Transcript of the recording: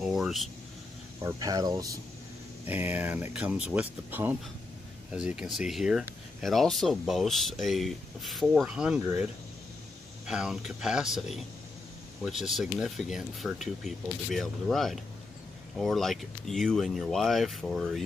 Oars or paddles, and it comes with the pump, as you can see here. It also boasts a 400 pound capacity, which is significant for two people to be able to ride, or like you and your wife, or